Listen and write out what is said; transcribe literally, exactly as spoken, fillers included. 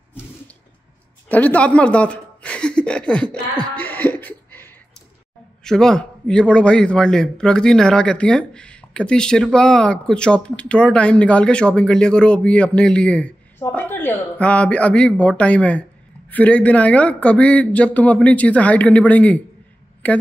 तेरी दांत मार दांत। शिल्पा ये पढ़ो भाई तुम्हारे लिए। प्रगति नेहरा कहती हैं, कहती शिल्पा कुछ शॉप थोड़ा टाइम निकाल के शॉपिंग कर लिया करो अभी अपने लिए। शॉपिंग कर लिया करो। हाँ अभी अभी बहुत टाइम है, फिर एक दिन आएगा कभी जब तुम अपनी चीज़ें हाइड करनी पड़ेंगी। कहती।